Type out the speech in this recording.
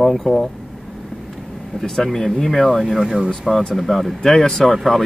Phone call. If you send me an email and you don't hear a response in about a day or so, I probably